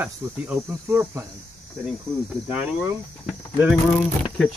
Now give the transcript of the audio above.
With the open floor plan that includes the dining room, living room, kitchen.